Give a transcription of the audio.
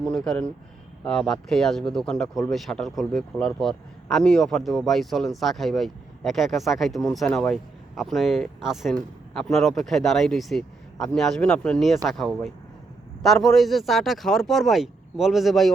মনে করেন ভাত খেয়ে আসবে, দোকানটা খুলবে, শাটার খুলবে, খোলার পর আমি অফার দেবো, ভাই চলেন চা খাই ভাই, একা একা চা খাইতে মন চায় না ভাই, আপনি আসেন, আপনার অপেক্ষায় দাঁড়াই রইছি, আপনি আসবেন, আপনার নিয়ে চা খাবো ভাই। তারপরে এই যে চাটা খাওয়ার পর ভাই বলবে যে ভাই।